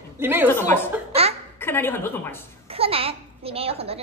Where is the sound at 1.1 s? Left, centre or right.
Centre.